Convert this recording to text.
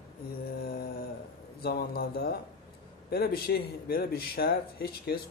Zamanlarda belə bir şey, belə bir şərt heç kəs.